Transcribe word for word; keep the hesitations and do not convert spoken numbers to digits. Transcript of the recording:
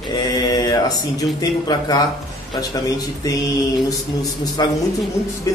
É, assim, de um tempo para cá, praticamente tem nos, nos, nos trago muito, muitos benefícios.